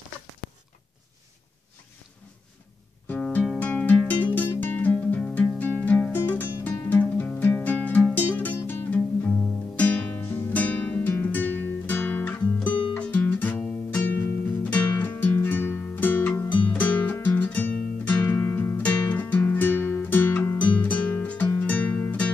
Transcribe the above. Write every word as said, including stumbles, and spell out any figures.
(no speech)